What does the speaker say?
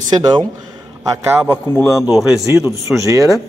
Senão, acaba acumulando resíduo de sujeira.